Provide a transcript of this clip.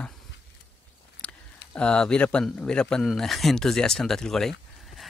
Veerappan enthusiast ಅಂತ ತಿಳ್ಕೊಳ್ಳಿ.